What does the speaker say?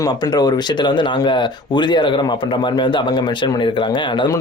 அப்படின்ற ஒரு விஷயத்தில் வந்து நாங்கள் உறுதியாக இருக்கிறோம் அப்படின்ற மாதிரி வந்து அவங்க மென்ஷன் பண்ணியிருக்காங்க. அண்ட் அது மட்டும்.